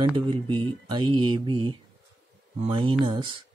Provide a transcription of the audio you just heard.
Current will be IAB minus.